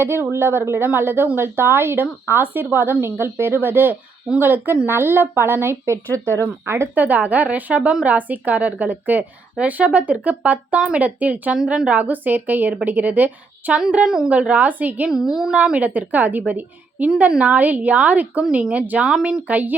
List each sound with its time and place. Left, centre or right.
0.0 s a woman's voice: right
6.9 s a woman's voice: right
13.9 s a woman's voice: centre
15.1 s a woman's voice: centre
15.5 s a woman's voice: centre